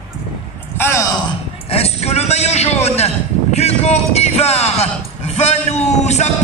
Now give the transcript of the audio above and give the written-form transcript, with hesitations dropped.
Alors, est-ce que le maillot jaune d'Hugo Yvard va nous